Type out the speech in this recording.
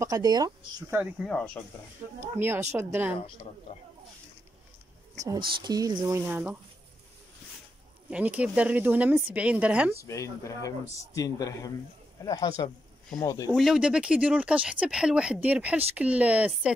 باقا دايرة؟ الشبكة هذيك 110 درهم. 110 درهم. 110 درهم. حتى هذا الشكل زوين هذا، يعني كيبدا ال rideau هنا من 70 درهم. 70 درهم، 60 درهم، على حسب الموديل. ولاو دابا كيديروا ال cache حتى بحال واحد داير بحال شكل.